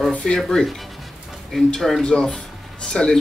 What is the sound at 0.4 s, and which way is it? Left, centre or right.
A man's voice, centre.